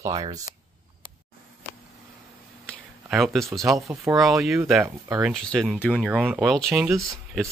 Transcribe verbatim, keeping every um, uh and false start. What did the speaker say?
Pliers. I hope this was helpful for all you that are interested in doing your own oil changes. It's